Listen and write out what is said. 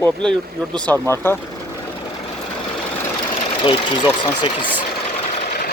Komple Yurdusar marka. Bu da 398.